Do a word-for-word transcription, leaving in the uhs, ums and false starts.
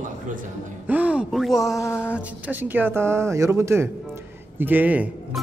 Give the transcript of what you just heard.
그러지 않아요. 우와, 진짜 신기하다. 여러분들, 이게.